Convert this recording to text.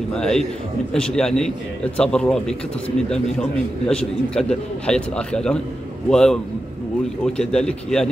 الاجتماعي من أجل يعني التبرع بكثرة من دمهم من أجل إنقاذ حياة الآخرين، وكذلك يعني.